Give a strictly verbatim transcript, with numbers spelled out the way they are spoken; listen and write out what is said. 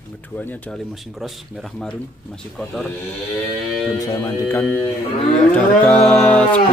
Yang kedua ini ada limousine cross merah marun, masih kotor, belum saya mandikan. Ini ada harga.